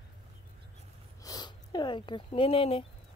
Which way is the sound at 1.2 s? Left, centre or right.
Centre.